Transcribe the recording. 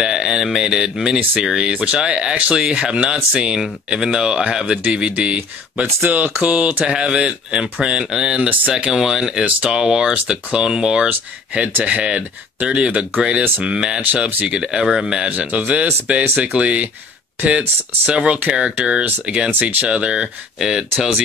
That animated miniseries, which I actually have not seen, even though I have the DVD, but still cool to have it in print. And then the second one is Star Wars: The Clone Wars Head to Head, 30 of the greatest matchups you could ever imagine. So this basically pits several characters against each other. It tells you